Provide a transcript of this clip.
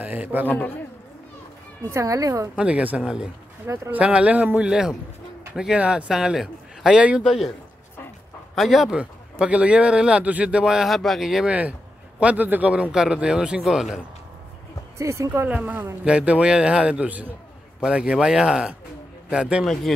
Para comprar. En San Alejo. ¿Dónde queda San Alejo? El otro lado. San Alejo es muy lejos. ¿No queda San Alejo? Ahí hay un taller. Sí. Allá, pues, para que lo lleve arreglado. Entonces yo te voy a dejar para que lleve. ¿Cuánto te cobra un carro? Te lleva unos $5. Sí, $5 más o menos. Ya te voy a dejar entonces, para que vayas a... Tenme aquí.